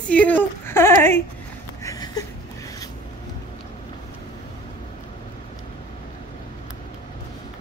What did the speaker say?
You. Hi.